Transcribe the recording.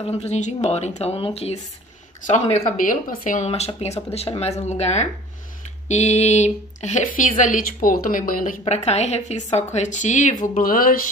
Falando pra gente ir embora, então eu não quis. Só arrumei o cabelo, passei uma chapinha só pra deixar ele mais no lugar. E refiz ali, tipo, tomei banho daqui pra cá e refiz só corretivo, blush.